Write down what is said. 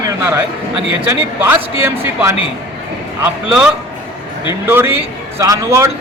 मिळणार आहे आणि याच्यानी 5 TMC पाणी आपलं दिंडोरी, चांदवड.